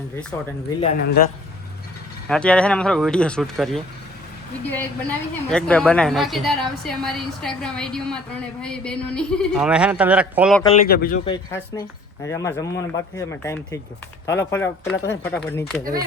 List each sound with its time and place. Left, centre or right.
0.8 s a man's voice: left
2.3 s a woman's voice: centre
10.8 s a man's voice: left
11.3 s a woman's voice: centre